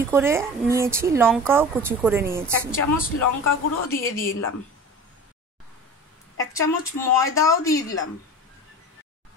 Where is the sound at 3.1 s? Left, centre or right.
Left.